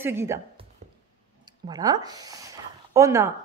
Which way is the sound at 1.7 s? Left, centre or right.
Centre.